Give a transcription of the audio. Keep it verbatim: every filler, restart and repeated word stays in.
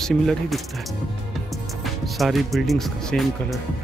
Similar ही दिखता है, सारी बिल्डिंग्स का सेम कलर।